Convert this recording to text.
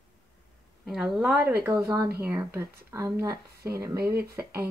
I mean, a lot of it goes on here, but I'm not seeing it. Maybe it's the angle.